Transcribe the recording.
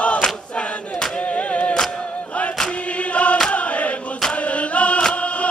حسین ہے۔